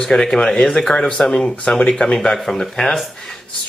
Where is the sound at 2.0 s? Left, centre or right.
Centre.